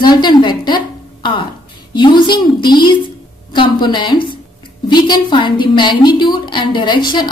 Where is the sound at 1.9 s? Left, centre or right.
Centre.